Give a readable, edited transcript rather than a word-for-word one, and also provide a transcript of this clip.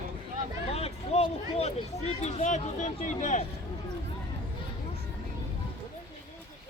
Макс, знову ходиш, всі біжать, один ти йдеш.